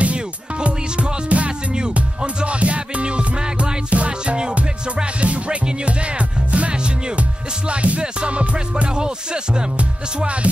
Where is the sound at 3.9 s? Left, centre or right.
Right.